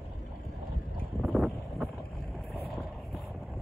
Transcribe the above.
(no speech)